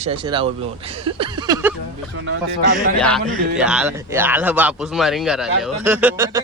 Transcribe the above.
अशी राव बिवून याला बापूस मारीन घराले.